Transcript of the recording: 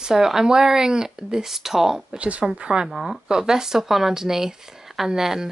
So I'm wearing this top, which is from Primark. Got a vest top on underneath, and then